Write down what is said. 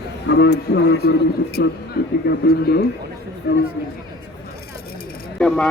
আমার সহকর্মী শিক্ষক শিক্ষিকা বৃন্দ এবং।